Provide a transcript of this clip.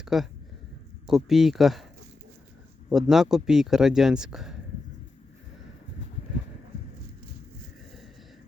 Копійка. Одна копійка радянська.